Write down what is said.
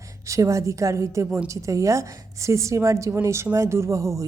সেবাধিকার হইতে বঞ্চিত হইয়া শ্রী শ্রীমার জীবন এই সময় দুর্বহ হইল।